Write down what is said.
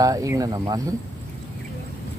Daing na naman.